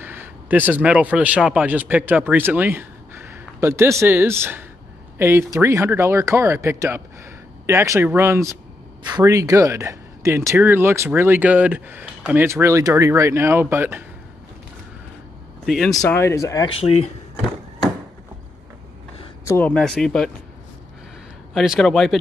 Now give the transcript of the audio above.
This is metal for the shop I just picked up recently. But this is a $300 car I picked up. It actually runs pretty good. The interior looks really good. I mean, it's really dirty right now, but the inside is actually, it's a little messy, but I just got to wipe it.